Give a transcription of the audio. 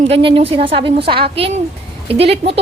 Ganyan yung sinasabi mo sa akin. I-delete mo to.